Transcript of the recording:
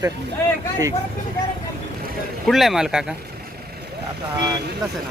ठीक. कुठला आहे माल काका? आता इथलाच आहे ना.